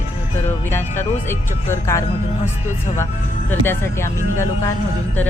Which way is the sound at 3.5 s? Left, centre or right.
Centre.